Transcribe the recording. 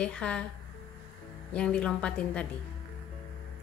Yang dilompatin tadi.